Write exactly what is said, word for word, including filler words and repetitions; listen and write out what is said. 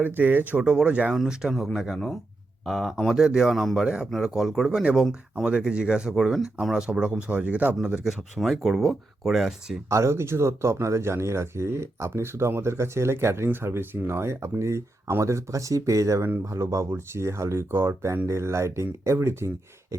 বাড়িতে ছোটো বড় যাই অনুষ্ঠান হোক না কেন, আমাদের দেওয়া নাম্বারে আপনারা কল করবেন এবং আমাদেরকে জিজ্ঞাসা করবেন। আমরা সব রকম সহযোগিতা আপনাদেরকে সবসময় করব, করে আসছি। আরও কিছু তথ্য আপনাদের জানিয়ে রাখি, আপনি শুধু আমাদের কাছে এলে ক্যাটারিং সার্ভিসিং নয়, আপনি আমাদের কাছেই পেয়ে যাবেন ভালো বাবুর্চি, হালুইকর, প্যান্ডেল, লাইটিং, এভরিথিং।